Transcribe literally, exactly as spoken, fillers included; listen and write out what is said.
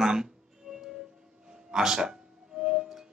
নাম আশা।